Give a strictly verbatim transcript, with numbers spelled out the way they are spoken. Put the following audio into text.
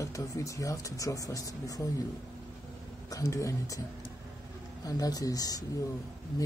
Of it, you have to draw first before you can do anything, and that is your.